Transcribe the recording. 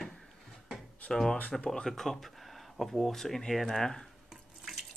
So I'm just going to put like a cup of water in here now.